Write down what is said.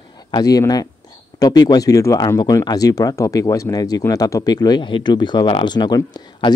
আজি মানে topic wise ভিডিঅ'টো আৰম্ভ কৰিম আজিৰ পৰা। টপিক ৱাইজ মানে যিকোনো এটা টপিক লৈ সেইটোৰ বিষয়ে আলোচনা কৰিম আজি।